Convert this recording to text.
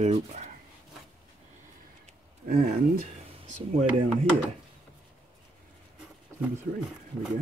2. And somewhere down here, number 3. There we go.